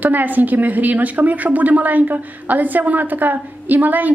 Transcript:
Тонесенькими гріночками, якщо буде маленька, але це вона така і маленька.